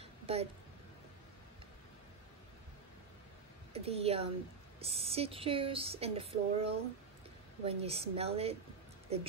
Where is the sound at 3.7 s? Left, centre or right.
Centre.